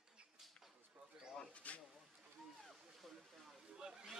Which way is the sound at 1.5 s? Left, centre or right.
Left.